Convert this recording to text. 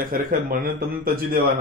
ખરેખર મને તમને તજી દેવાના.